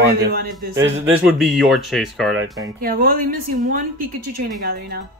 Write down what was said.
Really wanted this. This would be your chase card, I think. Yeah, we're only missing one Pikachu Trainer Gallery now.